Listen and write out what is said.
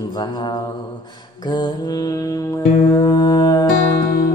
Vào cơn mưa.